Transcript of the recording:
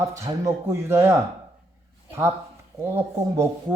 밥 잘 먹고 유다야, 밥 꼭꼭 먹고.